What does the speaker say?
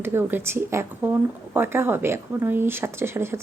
থেকে উঠেছি। এখন কটা হবে? এখন ওই 7টা 7:30।